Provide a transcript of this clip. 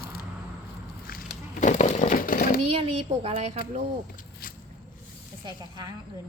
วันนี้อาลีปลูกอะไรครับลูก ไปใส่กระถางอื่น